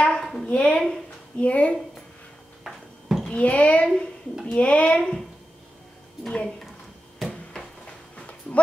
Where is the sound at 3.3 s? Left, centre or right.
Left.